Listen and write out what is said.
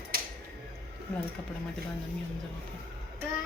लाल कपड्यामध्ये बांधून घेऊन जाऊ आपण.